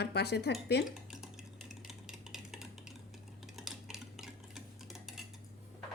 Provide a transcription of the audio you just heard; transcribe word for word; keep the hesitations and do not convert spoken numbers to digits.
পাশে থাকবেন।